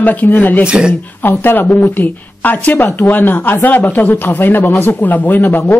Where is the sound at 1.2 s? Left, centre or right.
Left.